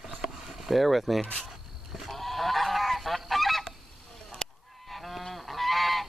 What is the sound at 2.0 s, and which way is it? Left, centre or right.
Goose, centre.